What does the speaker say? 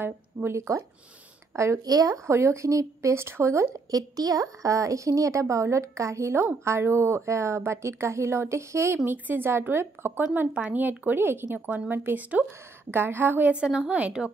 বুলি কয়। আৰু এয়া সৰিয়হখিনি পেষ্ট হৈ গ'ল। এতিয়া এইখিনি এটা বাউলত কাঢ়ি লওঁ আৰু বাতিত কাঢ়ি লওঁতে সেই মিক্সি জাৰটোৰে অকণমান পানী এড কৰি এইখিনি অকণমান পেষ্টটো গাঢ়া হৈ আছে নহয়, এইটো।